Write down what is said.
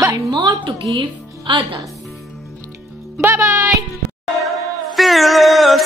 And more to give others. Bye bye. Fearless.